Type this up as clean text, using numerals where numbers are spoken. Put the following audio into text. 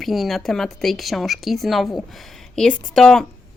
Opinii na temat tej książki. Znowu, jest to